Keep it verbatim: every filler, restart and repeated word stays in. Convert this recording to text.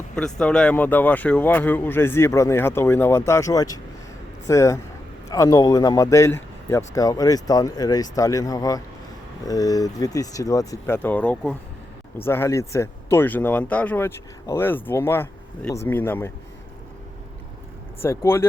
Представляємо до вашої уваги уже зібраний готовий навантажувач. Це оновлена модель, я б сказав, рестайлінгова дві тисячі двадцять п'ятого року. Взагалі це той же навантажувач, але з двома змінами. Це колір.